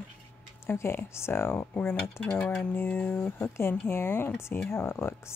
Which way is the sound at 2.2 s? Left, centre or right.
Left.